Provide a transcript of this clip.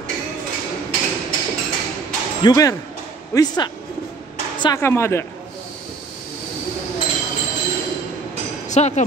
Juber, Lisa, Saka Mada. Saka.